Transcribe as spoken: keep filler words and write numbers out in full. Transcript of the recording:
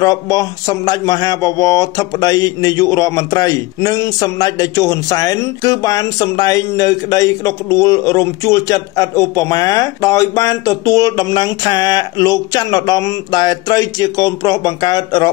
របស់សម្ដេចមហាបវរធិបតីនាយករដ្ឋមន្ត្រី និងសម្ដេចតេជោហ៊ុនសែន គឺបានសម្ដែងនៅក្តីក្តុកក្តួលរំជួលចិត្តឥតឧបមា ដោយបានទទួលដំណឹងថាលោកច័ន្ទឧត្តមដែលត្រូវជាកូនប្រុសបង្កើត។